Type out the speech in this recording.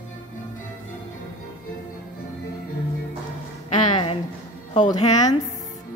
And hold hands.